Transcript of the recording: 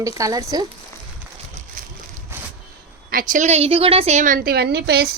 Colours. యాక్చువల్గా ఇది కూడా సేమ్ అంతే, ఇవన్నీ పేస్ట్.